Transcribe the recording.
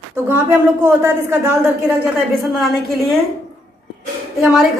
तो गाँव पे हम लोग को होता है तो इसका दाल दर के रख जाता है बेसन बनाने के लिए। ये हमारे।